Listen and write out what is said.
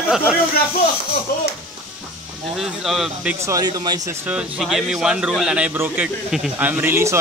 This is a big sorry to my sister. She gave me one rule and I broke it. I'm really sorry.